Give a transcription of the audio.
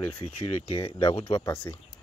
Le futur, la route va passer.